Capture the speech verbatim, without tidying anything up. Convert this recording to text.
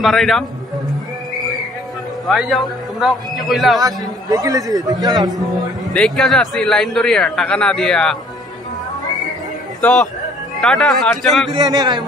বাড়াইরাম। ভাই যাও, তোমরা কি কইলা? দেখিলেছি, দেখা যাচ্ছি, দেখা যাচ্ছি লাইন ধরিয়া টাকা না দিয়া। তো টাটা। আর চ্যানেল বিরিয়ানি।